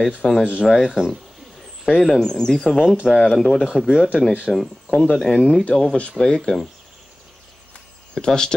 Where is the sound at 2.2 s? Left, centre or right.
Centre.